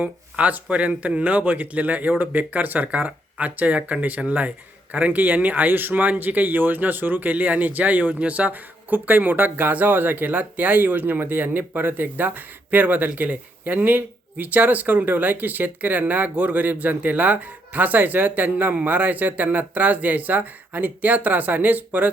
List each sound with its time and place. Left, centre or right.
0.0 s speech: right